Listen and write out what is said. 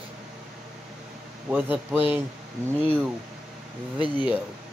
with a brand new video.